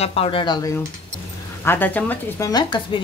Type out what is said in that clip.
Powder डाल रही हूँ, आधा चम्मच इसमें मैं कश्मीरी।